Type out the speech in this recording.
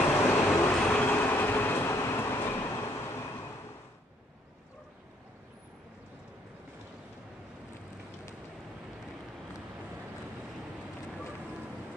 (no speech)